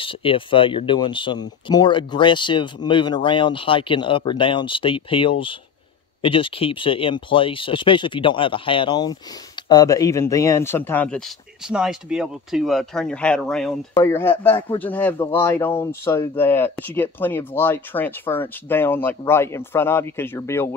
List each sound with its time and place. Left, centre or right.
0.0 s speech: centre